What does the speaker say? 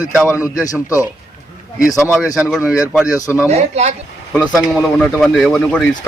తేవాలనే ఉద్దేశంతో ఈ సమావేశాన్ని కూడా మేము ఏర్పాటు చేస్తున్నాము. కుల సంఘంలో ఉన్నటువంటి ఎవరిని కూడా.